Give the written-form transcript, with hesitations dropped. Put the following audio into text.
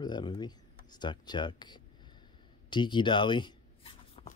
Remember that movie? Stuck Chuck. Tiki Dolly.